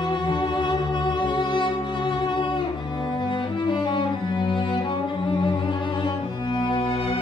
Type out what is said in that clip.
(no speech)